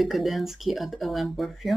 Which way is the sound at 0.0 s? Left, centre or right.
Centre.